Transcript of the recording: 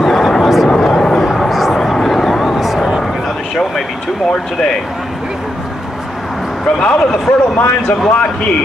Another show, maybe two more today. From out of the fertile mines of Lockheed,